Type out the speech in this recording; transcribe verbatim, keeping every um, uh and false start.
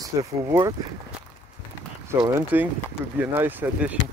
For work, so hunting could be a nice addition.